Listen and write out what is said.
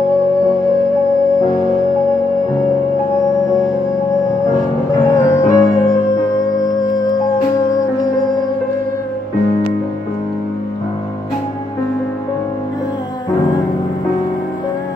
(no speech)